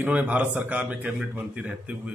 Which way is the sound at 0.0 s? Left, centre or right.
Right.